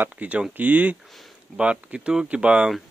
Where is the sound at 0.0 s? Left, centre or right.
Right.